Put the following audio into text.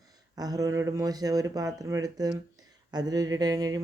അഹറോനോട് മോശ ഒരു പാത്രമെടുത്ത് അതിലൊരിടങ്ങഴി.